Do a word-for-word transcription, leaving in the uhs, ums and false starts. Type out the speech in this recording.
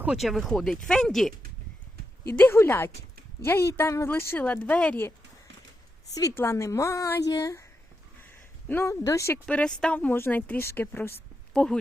Хоче виходить. Фенді, іди гулять. Я їй там лишила двері. Світла немає. Ну, дощик перестав, можна й трішки погуляти.